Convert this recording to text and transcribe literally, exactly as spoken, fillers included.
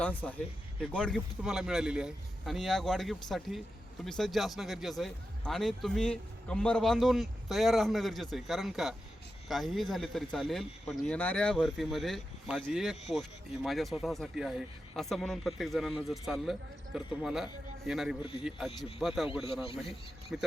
Chance आहे. हे God gift तुम्हाला मिळालेली आहे आणि या गॉड गिफ्टसाठी तुम्ही सज्ज असणं गरजेचं आहे आणि तुम्ही कंबर बांधून तयार राहणं गरजेचं आहे. कारण का, काहीही झाले तरी चालेल, पण येणाऱ्या भरतीमध्ये माझी एक पोस्ट ही माझ्या स्वतःसाठी आहे असं म्हणून प्रत्येक जणांना जर चाललं तर तुम्हाला येणारी भरती ही अजिबात अवघड जाणार नाही. मित्र.